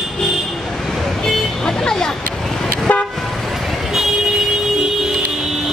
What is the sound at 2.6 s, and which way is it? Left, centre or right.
Toot, left.